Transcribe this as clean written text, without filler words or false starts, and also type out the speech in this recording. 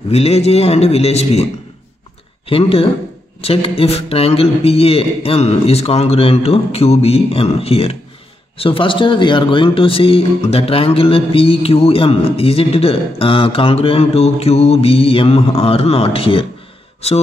Village A and village B. Hint, check if triangle PAM is congruent to QBM here. So first we are going to see the triangle PQM, is it congruent to QBM or not here. So